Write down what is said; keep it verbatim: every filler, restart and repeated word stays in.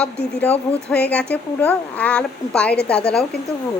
সব দিদিরাও ভূত হয়ে গেছে পুরো, আর বাইরে দাদারাও কিন্তু ভূত।